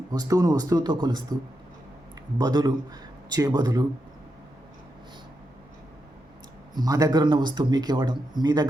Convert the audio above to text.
వస్తువును వస్తువుతో కొలుస్తూ బదులు చేబదులు, మా దగ్గర ఉన్న వస్తువు మీకు ఇవ్వడం, మీ దగ్గర.